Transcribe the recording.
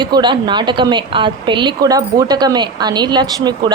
కూడా నాటకమే, ఆ పెళ్లి కూడా బూటకమే అని లక్ష్మి కూడా.